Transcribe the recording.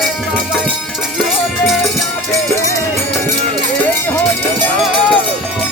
সবাই চলে যাবে। এই হরিনাম।